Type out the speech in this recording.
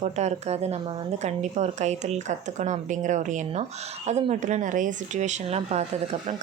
சப்போர்ட்டாக இருக்காது, நம்ம வந்து கண்டிப்பாக ஒரு கைத்தொழில் கற்றுக்கணும் அப்படிங்கிற ஒரு எண்ணம். அது மட்டும் இல்லை, நிறைய சுச்சுவேஷன்லாம் பார்த்ததுக்கப்புறம்.